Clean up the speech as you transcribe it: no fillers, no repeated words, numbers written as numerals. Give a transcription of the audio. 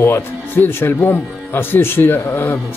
Вот. Следующий альбом, а следующий.